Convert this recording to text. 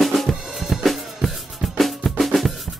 (no speech)